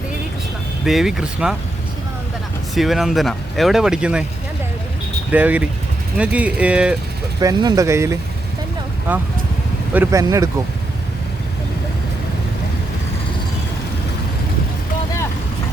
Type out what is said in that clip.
ദേവി കൃഷ്ണ. ദേവി കൃഷ്ണ. ശിവനന്ദന. എവിടെ പഠിക്കുന്നേ? ദേവഗിരി. നിങ്ങൾക്ക് പെന്നുണ്ടോ കയ്യിൽ? ആ, ഒരു പെന്നെടുക്കോ?